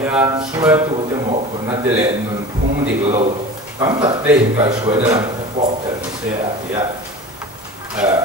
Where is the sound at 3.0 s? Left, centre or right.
Right.